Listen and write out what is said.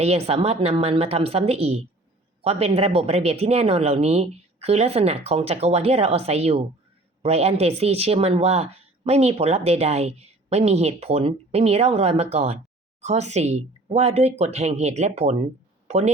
และยังสามารถนำมันมาทำซ้ำได้อีก ความเป็นระบบระเบียบที่แน่นอนเหล่านี้ คือลักษณะของจักรวาลที่เราอาศัยอยู่ ไบรอัน เทรซี่เชื่อมั่นว่าไม่มีผลลัพธ์ใด ๆ ไม่มีเหตุผล ไม่มีร่องรอยมาก่อน ข้อ 4 ว่าด้วยกฎแห่งเหตุและผล ผลใน